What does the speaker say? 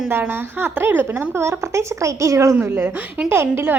എന്താണ്, അത്രയേ ഉള്ളൂ. പിന്നെ നമുക്ക് വേറെ പ്രത്യേകിച്ച് ക്രൈറ്റീരിയകളൊന്നും ഇല്ലല്ലോ. എന്നിട്ട് എൻഡിൽ.